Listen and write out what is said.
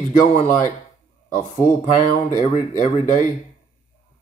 Going like a full pound every day.